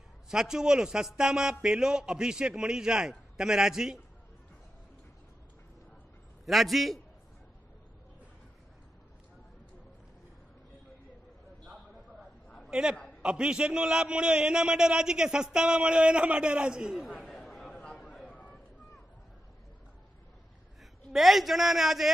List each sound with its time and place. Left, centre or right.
0.3 s a man's voice: centre
6.4 s a man's voice: centre
12.7 s a man's voice: centre
17.2 s chatter: centre
17.7 s a sound: centre
21.1 s a man's voice: centre